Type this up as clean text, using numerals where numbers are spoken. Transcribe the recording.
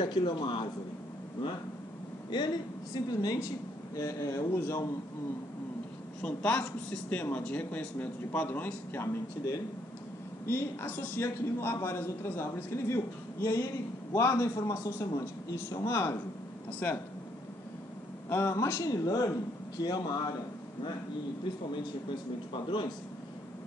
Aquilo é uma árvore? Não é? Ele simplesmente usa um fantástico sistema de reconhecimento de padrões, que é a mente dele, e associa aquilo a várias outras árvores que ele viu. E aí ele guarda a informação semântica. Isso é uma árvore, tá certo? A Machine Learning, que é uma área, né, e principalmente reconhecimento de padrões,